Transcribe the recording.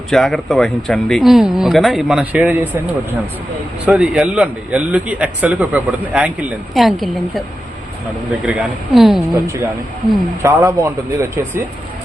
జాగ్రత్త వహించండి, ఓకేనా? ఇది మనం షేర్ చేసే ఒరిజినల్స్. సో ఇది ఎల్ అండి, ఎల్ కి ఎక్స్ఎల్ కి ఉపయోగపడుతుంది. Ankle length. Ankle length. నడుము దగ్గర కానీ స్ట్రెచ్ కానీ చాలా బాగుంటుంది. ఇది వచ్చేసి.